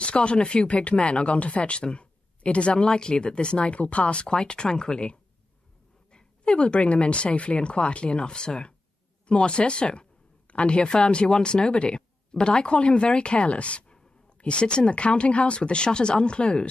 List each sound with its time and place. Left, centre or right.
0.0 s speech: left